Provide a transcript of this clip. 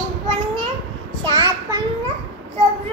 Like பண்ணுங்க, share பண்ணுங்க.